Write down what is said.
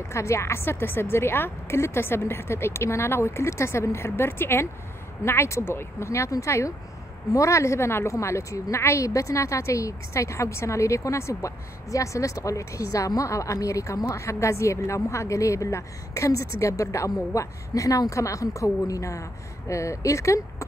ካብዚኣ 10 ሰብ ዝሪኣ ክልተ ሰብ እንድሕር ተጠቂመናላ ወይ ክልተ ሰብ እንድሕር በርቲዐን ንዓይ ፅቡቅ እዩ። ምክንያቱ እንታይ እዩ፣ ሞራል ህበን ኣለኹ ማለት እዩ። ንዓይ በቲ ናታተይ ክስታይ ተሓጒሰናለይ ደይኮናስ፣ እቧ እዚኣ ሰለስተ ቆልዑት ሒዛ እሞ ኣብ ኣሜሪካ እሞ ሓጋዚ የብላ እሞ ገለ የብላ ከምዚ ትገብር ዳ እሞ ዋእ ንሕና እውን ከምኣ ክንከውን ኢና ኢልክን።